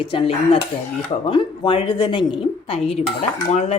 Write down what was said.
കിച്ചണിൽ ഇന്നത്തെ വിഭവം വഴുതനങ്ങയും തൈരും കൂടെ വളരെ